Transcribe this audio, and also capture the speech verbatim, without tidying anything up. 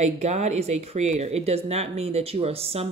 A God is a creator. It does not mean that you are some.